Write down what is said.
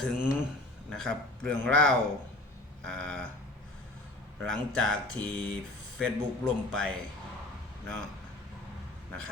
ถึงนะครับเรื่องเล่า หลังจากที่ Facebook ล่มไป เนาะ นะค